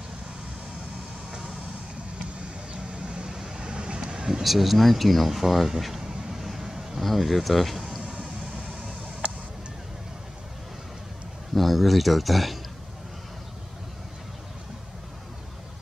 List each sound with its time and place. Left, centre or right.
2.7 s vehicle: right
3.3 s vehicle: centre
3.6 s vehicle: right
4.4 s speech: centre
6.3 s vehicle: centre
7.0 s speech: centre
11.5 s speech: centre